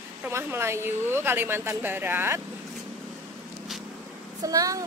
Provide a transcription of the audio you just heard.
Rumah Melayu, Kalimantan Barat. Senang.